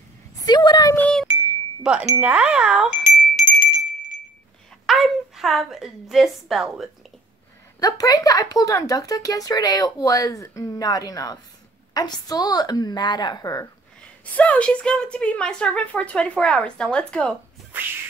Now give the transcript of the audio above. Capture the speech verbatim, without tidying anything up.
See what I mean? But now I have this bell with me. The prank that I pulled on Duck Duck yesterday was not enough. I'm still mad at her. So she's going to be my servant for twenty-four hours. Now let's go.